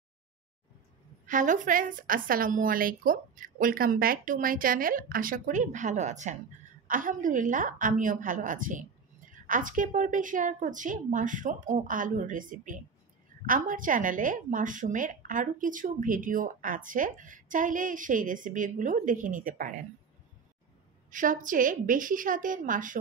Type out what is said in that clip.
Hello friends, আসসালামু আলাইকুম। Welcome back to my channel. আশা করি ভালো আছেন। আলহামদুলিল্লাহ, আমিও ভালো আছি। আজকের পর্বে শেয়ার করছি মাশরুম ও আলুর রেসিপি। আমার চ্যানেলে মাশরুমের আরও কিছু ভিডিও আছে, চাইলে সেই রেসিপিগুলো দেখে নিতে পারেন। সবচেয়ে বেশি স্বাদের মাশরুম।